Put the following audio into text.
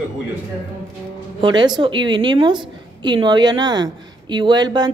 De julio, señora. Por eso, y vinimos y no había nada. Y vuelvan.